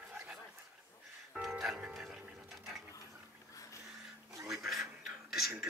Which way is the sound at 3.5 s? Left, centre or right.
Left.